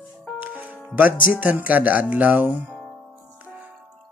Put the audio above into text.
Budget han kada adlaw.